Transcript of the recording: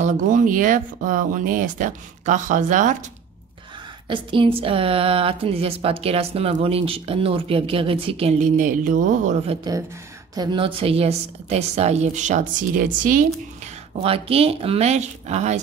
Լգում եւ ունի այստեղ կախազարդ։ Ըստ ինձ արդեն ես պատկերացնում եմ, որ ինչ նուրբ եւ գեղեցիկ են լինելու, որովհետեւ թևնոցը ես տեսա եւ շատ սիրեցի։ Ուղղակի մեր ահա։